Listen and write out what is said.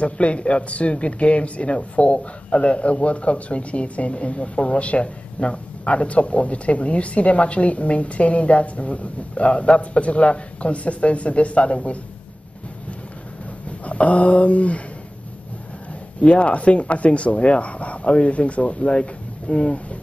Have played two good games for the World Cup 2018 for Russia. Now at the top of the table, you see them actually maintaining that particular consistency they started with. Yeah, I think so. Yeah, I really think so. Like.